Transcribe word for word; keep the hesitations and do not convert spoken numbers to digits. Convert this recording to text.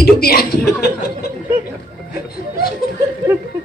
Hidup ya.